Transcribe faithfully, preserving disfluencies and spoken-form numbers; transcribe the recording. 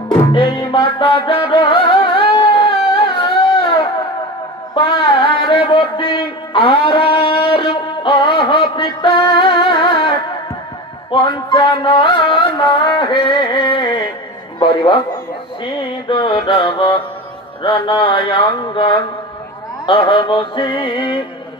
এই মাতা যার পার্বতী আর আর অহ পিতা পঞ্চানন হে বাড়িবা। সিঁদুরব রণয়ঙ্গ অহমসি।